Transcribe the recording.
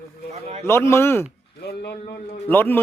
ล้นมือ ล้นมือ.